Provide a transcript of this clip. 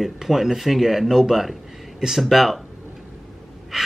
Pointing the finger at nobody. It's about